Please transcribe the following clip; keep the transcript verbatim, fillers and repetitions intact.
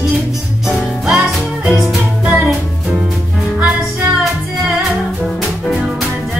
You. Why should we spend money on a show or two? No one does.